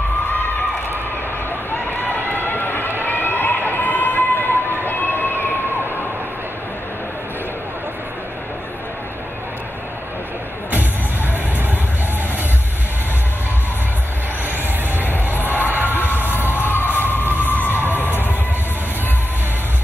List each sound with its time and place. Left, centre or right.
2.0 s run: left
15.0 s crowd: left
16.0 s a sound: left